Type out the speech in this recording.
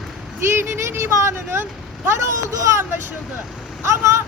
Dininin imanının para olduğu anlaşıldı. Ama